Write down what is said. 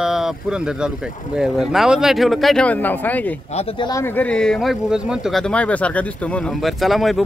पुरंदर तालुका आहे. बरं बरं, नावच नाही ठेवलं, काय ठेवायचं नाव सांगा की. आता त्याला आम्ही घरी महबूबच म्हणतो का, तो महबूबासारखा दिसतो म्हणून. बरं चला, महबूब.